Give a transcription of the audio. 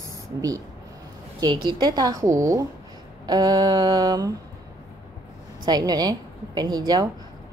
B. Okey, kita tahu, side note eh, pen hijau.